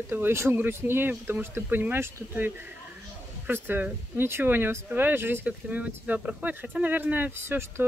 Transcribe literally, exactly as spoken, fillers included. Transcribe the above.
Этого еще грустнее, потому что ты понимаешь, что ты просто ничего не успеваешь, жизнь как-то мимо тебя проходит. Хотя, наверное, все, что